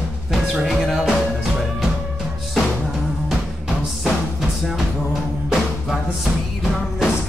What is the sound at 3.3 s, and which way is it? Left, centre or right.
Music, centre.